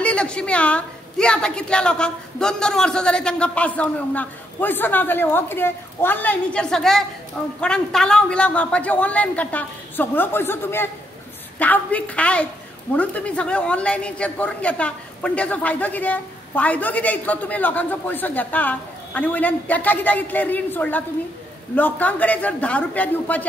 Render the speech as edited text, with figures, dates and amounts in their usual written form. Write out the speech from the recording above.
लक्ष्मी आहा ती आतां कितल्या लोकांक 2-2 वर्सां जाले तांकां पास जावन येवंक ना, पयसो ना जाले. हो कितें ऑनलायनीचेर सगळे कोणाक तालांव बिलांव घालपाचें ऑनलायन काडटा, सगळो पयसो तुमी स्टाफ बी खायत म्हणून तुमी सगळे ऑनलायनीचेर करून घेता, पण तेजो फायदो कितें? फायदो कितें? इतलो तुमी लोकांचो पयसो घेता आनी वयल्यान तेका कित्याक इतलें रीण सोडला तुमी? लोकां कडेन जर 10 रुपया दिवपाचे.